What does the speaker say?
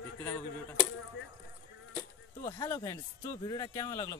দেখতে থাকো ভিডিওটা। তো হ্যালো ফ্রেন্ডস, তো ভিডিওটা কেমন লাগলো?